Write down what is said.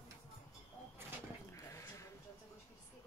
Oto kilka dni temu przewodniczącego Świrskiego.